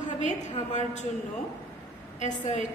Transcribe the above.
ভাবে থামার জন্য।